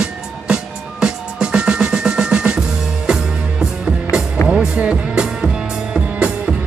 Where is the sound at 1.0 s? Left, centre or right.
Centre.